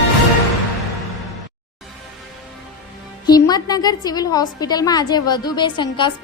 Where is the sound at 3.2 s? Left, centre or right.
Centre.